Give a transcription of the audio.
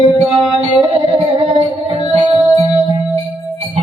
ತಾಯೇ.